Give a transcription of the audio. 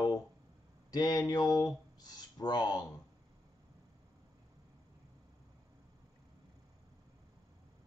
Daniel Sprong.